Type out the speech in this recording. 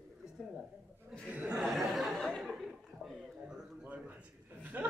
त्यस्तै लाग्छ।